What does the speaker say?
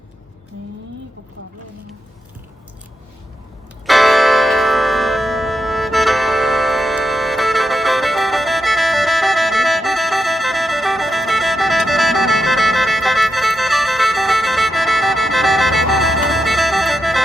นี่กรอบๆเลยนะคะ